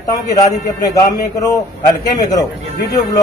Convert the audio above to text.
हूँ कि राजनीति अपने गांव में करो, हल्के में करो। वीडियो।